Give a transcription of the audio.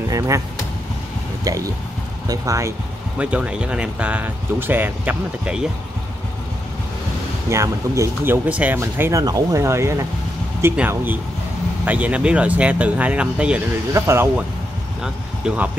Anh em ha, chạy phai phai mấy chỗ này chắc anh em ta chủ xe chấm người ta kỹ á. Nhà mình cũng vậy, ví dụ cái xe mình thấy nó nổ hơi hơi á nè, chiếc nào cũng vậy, tại vì anh em biết rồi, xe từ 205 tới giờ rất là lâu rồi đó. Trường hợp.